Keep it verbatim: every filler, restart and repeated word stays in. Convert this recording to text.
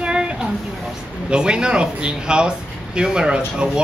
The winner of In-House Humorous Award.